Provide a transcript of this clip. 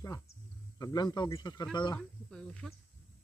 Naglantaw gyud sa karsada.